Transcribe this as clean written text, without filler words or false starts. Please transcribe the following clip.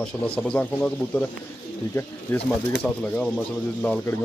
माशाल्लाह सब्ज़ आंखों का कबूतर है, ठीक है। ये इस मादी के साथ लगा हुआ माशाल्लाह, लाल कड़ियों।